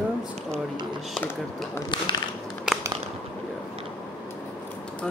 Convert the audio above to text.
और ये शेकर तो आ गया।